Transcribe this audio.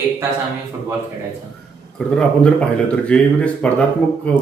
1 तास आम्ही फुटबॉल खेळायचो. खरं तर आपण जर पाहिलं तर जेईमध्ये स्पर्धात्मक.